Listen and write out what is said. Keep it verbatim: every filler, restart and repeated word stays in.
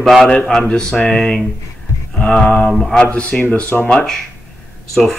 About it. I'm just saying, um, I've just seen this so much. So.